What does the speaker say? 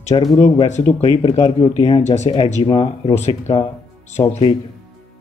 चर्म रोग वैसे तो कई प्रकार के होते हैं, जैसे एक्जिमा, रोसेक्का, सोफ्रिक।